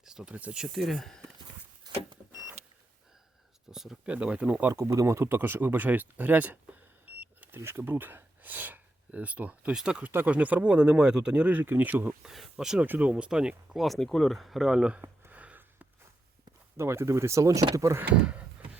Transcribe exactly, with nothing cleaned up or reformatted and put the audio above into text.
сто тридцять чотири. сто сорок п'ять. Давайте, ну, арку будемо тут також, вибачаюсь, грязь. Трішки бруд. Е, сто. Тобто також, також не фарбована, немає тут ані рижиків, нічого. Машина в чудовому стані, класний колір, реально. Давайте дивитись салончик тепер.